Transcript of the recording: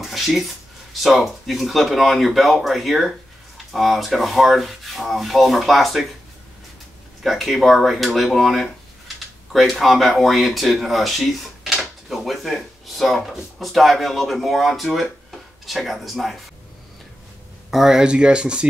A sheath, so you can clip it on your belt right here. It's got a hard polymer plastic. Got KaBar right here labeled on it. Great combat oriented sheath to go with it. So let's dive in a little bit more onto it. Check out this knife. All right, as you guys can see,